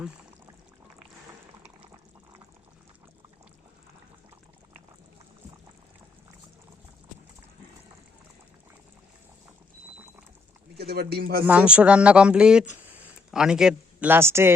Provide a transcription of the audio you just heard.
এবার ডিম ভাজছে। মাংস রান্না কমপ্লিট। অনিকেত লাস্টে।